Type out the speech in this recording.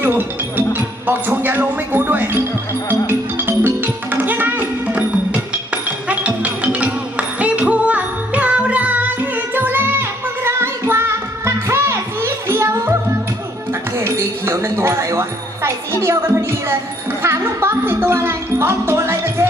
อยู่ บอกชงยาลมให้กูด้วย ยังไง ไอ้พวกดาวร้ายเจ้าเล่ห์มึงร้ายกว่าตะเข้สีเขียว ตะเข้สีเขียวนั่นตัวอะไรวะ ใส่สีเดียวกันพอดีเลย ถามลูกป๊อกสิตัวอะไร ป๊อกตัวอะไรตะเข้